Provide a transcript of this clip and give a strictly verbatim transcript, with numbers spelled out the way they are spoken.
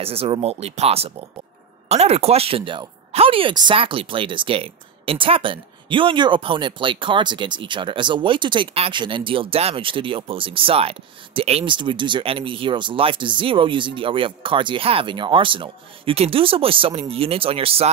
As is remotely possible. Another question though, how do you exactly play this game? In Teppen, you and your opponent play cards against each other as a way to take action and deal damage to the opposing side. The aim is to reduce your enemy hero's life to zero using the array of cards you have in your arsenal. You can do so by summoning units on your side.